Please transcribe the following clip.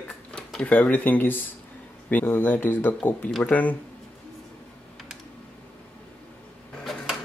If everything is, so that is the copy button.